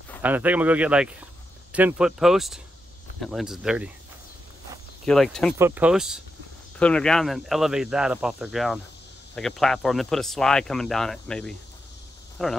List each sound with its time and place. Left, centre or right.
0.2 s speech: centre
5.0 s speech: centre